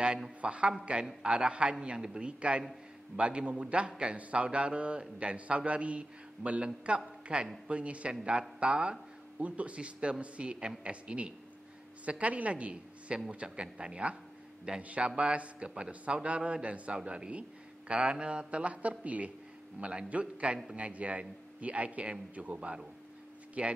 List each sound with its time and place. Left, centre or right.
0.4 s a man's voice: right
9.4 s a man's voice: right